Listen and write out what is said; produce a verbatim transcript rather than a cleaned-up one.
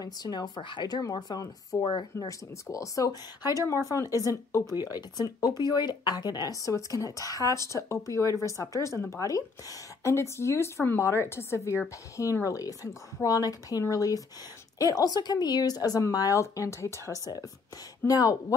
Points to know for hydromorphone for nursing school. So hydromorphone is an opioid. It's an opioid agonist. So it's gonna attach to opioid receptors in the body, and it's used for moderate to severe pain relief and chronic pain relief. It also can be used as a mild antitussive. Now, what